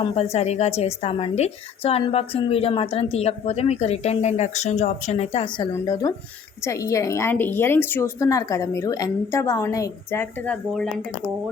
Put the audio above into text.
కంపల్సరీగా చేస్తామండి. So unboxing video మాత్రం తీయకపోతే మీకు return and exchange option అయితే అస్సలు ఉండదు. So and ear rings చూస్తున్నారు కదా మీరు, ఎంత బాగున్నాయి. ఎగ్జాక్ట్గా గోల్డ్ అంటే గోల్డ్.